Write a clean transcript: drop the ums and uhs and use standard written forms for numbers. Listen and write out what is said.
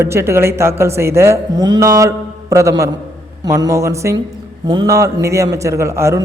பட்ஜெட்டுகளை தாக்கல் செய்த முன்னாள் பிரதமர் மன்மோகன் சிங், முன்னாள் நிதியமைச்சர்கள் அருண்